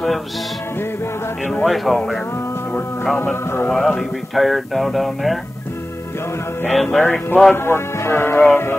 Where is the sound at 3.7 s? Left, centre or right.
Centre.